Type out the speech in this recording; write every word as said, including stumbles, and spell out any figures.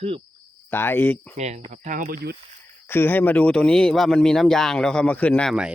คืบ ตายอีก แม่นครับถ้าเขาบ่หยุด คือให้มาดูตรงนี้ว่ามันมีน้ำยางแล้วเขามาขึ้นหน้าใหม่